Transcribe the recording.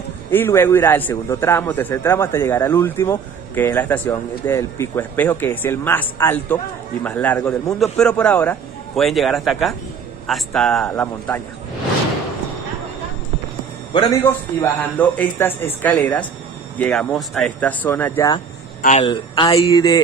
Y luego irá el segundo tramo, tercer tramo, hasta llegar al último, que es la estación del Pico Espejo, que es el más alto y más largo del mundo. Pero por ahora pueden llegar hasta acá, hasta la montaña. Bueno amigos, y bajando estas escaleras, llegamos a esta zona ya al aire.